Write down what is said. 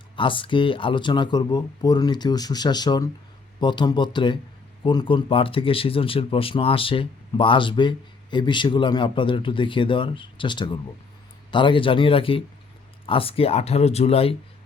আজকে আলোচনা করব পৌরনীতি ও সুশাসন প্রথম পত্রে কোন কোন পাঠ থেকে সৃজনশীল প্রশ্ন আসে বা আসবে, এই বিষয়গুলো আমি আপনাদের একটু দেখিয়ে দেওয়ার চেষ্টা করব। তার আগে জানিয়ে রাখি, আজকে 18 জুলাই।